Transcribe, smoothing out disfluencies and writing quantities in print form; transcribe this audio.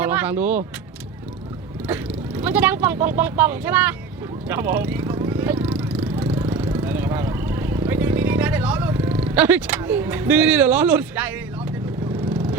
ลองฟังดู มันจะดังป่องป่องป่องป่องใช่ป่ะ ครับผม เฮ้ยดึงดีๆนะเดี๋ยวล้อหลุด เอ้ย ดึงดีๆเดี๋ยวล้อหลุด ใช่ล้อจะหลุดอยู่